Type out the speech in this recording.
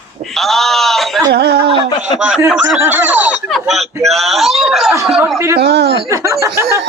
Aa, bak ya. Bak.